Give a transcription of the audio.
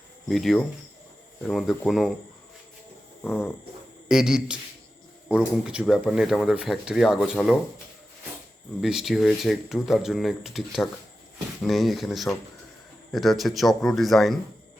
Video, এর মধ্যে কোনো এডিট ওরকম কিছু ব্যাপার নেই। এটা আমাদের ফ্যাক্টরি আগোছালো, বৃষ্টি হয়েছে একটু, তার জন্য একটু ঠিকঠাক নেই এখানে সব। এটা হচ্ছে চক্র ডিজাইন।